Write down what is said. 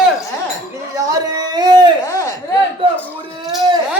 நீ யாரு? எந்த ஊரு?